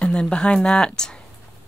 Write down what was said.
And then behind that